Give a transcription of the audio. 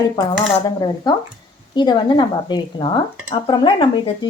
பழம்லாம் வதங்குற வரைக்கும் இதை வந்து நம்ம அப்படியே வைக்கலாம். அப்புறம்லாம் நம்ம இதை.